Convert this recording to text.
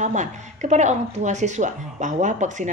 Kepada orang tua siswa bahwa vaksinasi.